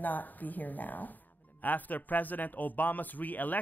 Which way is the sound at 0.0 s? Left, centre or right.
Left.